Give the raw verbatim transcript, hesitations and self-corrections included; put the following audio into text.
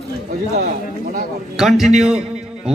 Continue.